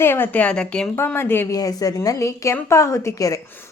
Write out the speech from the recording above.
ದೇವತೆಯಾದ ಕೆಂಪಮ್ಮ ದೇವಿಯ ಹೆಸರಿನಲ್ಲಿ ಕೆಂಪಾಹುತಿ ಕೆರೆ.